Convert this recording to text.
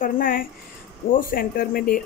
करना है वो सेंटर में।